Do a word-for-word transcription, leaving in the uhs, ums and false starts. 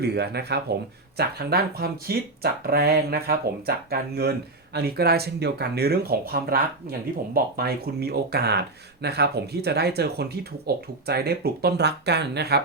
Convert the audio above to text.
เหลือนะครับผมจากทางด้านความคิดจากแรงนะครับผมจากการเงิน อันนี้ก็ได้เช่นเดียวกันในเรื่องของความรักอย่างที่ผมบอกไปคุณมีโอกาสนะครับผมที่จะได้เจอคนที่ถูกอกถูกใจได้ปลูกต้นรักกันนะครับ